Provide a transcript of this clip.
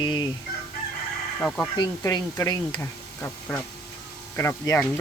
เราก็กลิ้งกลิ้งกลิ้งค่ะกลับกลับ กลับอย่าง